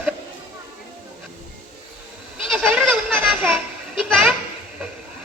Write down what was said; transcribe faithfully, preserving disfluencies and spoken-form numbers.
நீங்க சொல்றது உண்மைதான் சார். இப்ப.